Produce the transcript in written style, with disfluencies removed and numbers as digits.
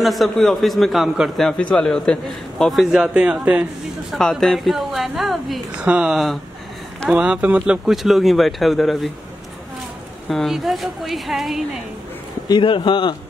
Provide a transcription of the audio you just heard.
ना सब कोई ऑफिस में काम करते हैं, ऑफिस वाले होते हैं, ऑफिस जाते हैं आते हैं, खाते हैं पीते हुआ है ना अभी। हाँ, वहाँ पे मतलब कुछ लोग ही बैठा है उधर अभी। हाँ। इधर तो कोई है ही नहीं इधर। हाँ।